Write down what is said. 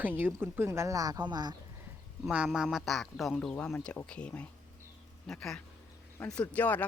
ยืมคุณพึ่งลันลาเข้ามาตากลองดูว่ามันจะโอเคไหม นะคะ มันสุดยอดแล้ว